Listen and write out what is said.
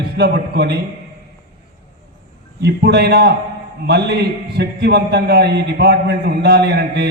దృష్టిలో పెట్టుకొని ఇప్పుడైనా మళ్ళీ శక్తివంతంగా ఈ డిపార్ట్మెంట్ ఉండాలి అని అంటే.